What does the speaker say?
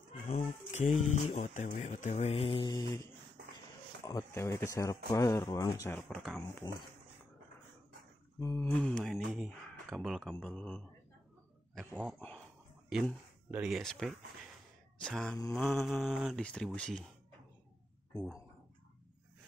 Oke, OTW, OTW, OTW ke server, ruang server kampung. Nah ini kabel-kabel FO in dari GSP sama distribusi.